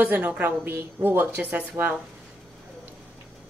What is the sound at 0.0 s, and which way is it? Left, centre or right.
A woman's voice, right.